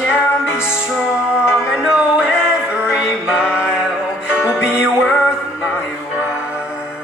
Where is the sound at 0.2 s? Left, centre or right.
Left.